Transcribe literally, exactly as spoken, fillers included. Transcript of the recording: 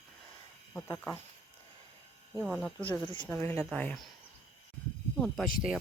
Отака. І вона дуже зручно виглядає. Ну, от бачите, я.